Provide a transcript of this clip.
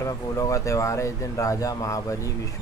में फूलों का त्यौहार है। इस दिन राजा महाबली।